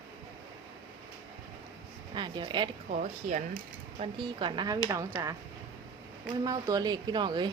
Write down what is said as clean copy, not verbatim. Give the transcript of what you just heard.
เดี๋ยวแอดขอเขียนวันที่ก่อนนะคะพี่น้องจ๋า โอ้ยเมาตัวเลขพี่น้องเอ้ย